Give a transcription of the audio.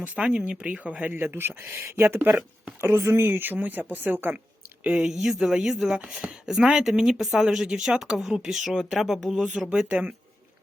Стані мені приїхав гель для душа. Я тепер розумію, чому ця посилка їздила, їздила. Знаєте, мені писали вже дівчатка в групі, що треба було зробити.